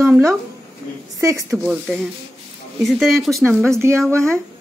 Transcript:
हम लोग सिक्स्थ बोलते हैं। इसी तरह कुछ नंबर्स दिया हुआ है।